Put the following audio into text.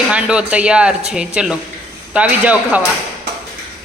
હાંડવો તૈયાર છે. ચલો તો આવી જાઓ ખાવા.